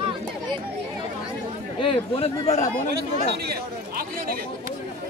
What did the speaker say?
ಏ bonus ಬಿಡ್ಬೇಡ, bonus ಬಿಡ್ಬೇಡ.